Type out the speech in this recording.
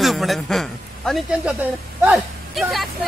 ಅನಿಕೆಂಚ.